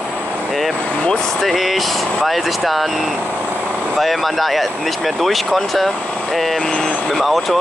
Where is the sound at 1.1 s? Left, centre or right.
Centre.